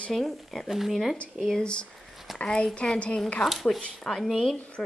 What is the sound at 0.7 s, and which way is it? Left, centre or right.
Speech, centre.